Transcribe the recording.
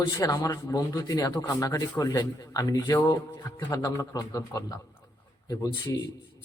বলছেন, আমার বন্ধু তিনি এত কান্নাকাটি করলেন, আমি নিজেও থাকতে পারলাম না, ক্রন্দন করলাম। বলছি।